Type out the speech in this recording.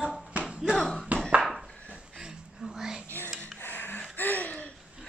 No. No way.